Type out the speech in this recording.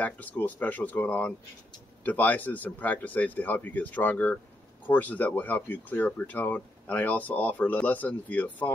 Back to school specials going on, devices and practice aids to help you get stronger, courses that will help you clear up your tone, and I also offer lessons via phone.